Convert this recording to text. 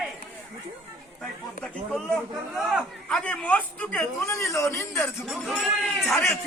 তাই পদ্মা কি করলো? আগে মস্তকে তুলে নিল নিন্দের ঝুঁকি। ঝাড়ে।